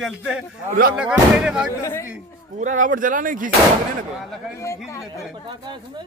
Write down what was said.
चलते लकड़ी लेने भागते उसकी। पूरा रावण जला नहीं, खींच के भागने लगे। लकड़ी खींच लेते हैं।